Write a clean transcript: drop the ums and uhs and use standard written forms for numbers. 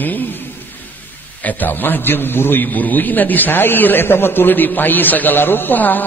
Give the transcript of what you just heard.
Eta mah jeung buruy-buruyna disair, eta mah tuluy dipai sagala rupa.